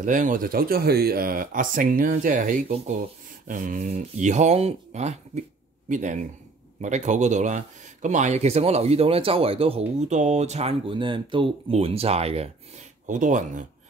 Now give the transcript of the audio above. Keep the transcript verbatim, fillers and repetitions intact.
咧我就走咗去誒阿勝啊，即係喺嗰個嗯怡康啊 Meat and Medical 嗰度啦。咁買嘢，其實我留意到咧，周圍都好多餐館咧都滿晒嘅，好多人啊。